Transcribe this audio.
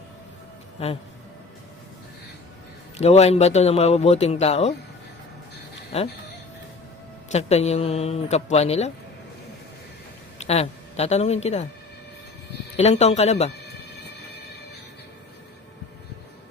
Ha? Gawain ba to ng mabubuting tao? Ha? Saktan yung kapwa nila? Ah, tatanungin kita. Ilang taon ka na ba?